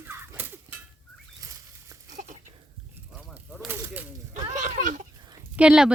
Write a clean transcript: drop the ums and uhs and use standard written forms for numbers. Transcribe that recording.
કેટલા?